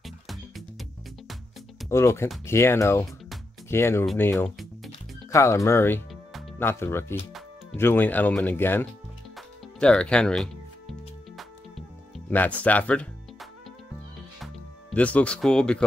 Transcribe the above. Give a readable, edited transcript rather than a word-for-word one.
A little Keanu Neal, Kyler Murray, not the rookie, Julian Edelman again, Derrick Henry, Matt Stafford. This looks cool because